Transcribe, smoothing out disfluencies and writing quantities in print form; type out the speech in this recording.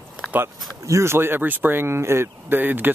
But usually every spring it gets